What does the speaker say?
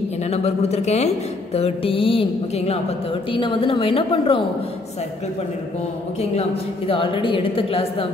என்ன நம்பர் கொடுத்துருக்கேன்? 13. ஓகேங்களா? அப்போ 13 வந்து நம்ம என்ன பண்ணுறோம்? சர்க்கிள் பண்ணியிருக்கோம். ஓகேங்களா? இது ஆல்ரெடி எடுத்த கிளாஸ் தான்.